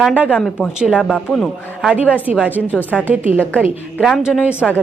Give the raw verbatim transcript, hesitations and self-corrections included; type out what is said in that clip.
કાંડા ગામે પહોંચેલા બાપુનું આદિવાસી વાજિંત્રો સાથે તિલક કરી ગ્રામજનોએ સ્વાગત.